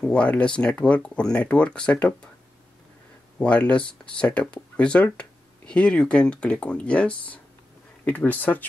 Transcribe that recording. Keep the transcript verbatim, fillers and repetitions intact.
Wireless network or network setup, wireless setup wizard. Here you can click on yes. It will search.